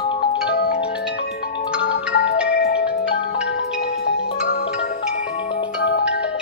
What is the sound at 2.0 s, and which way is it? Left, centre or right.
Music, left.